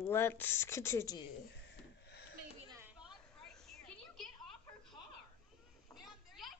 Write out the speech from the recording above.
Let's continue. Maybe not. Can you get off her car? Yes.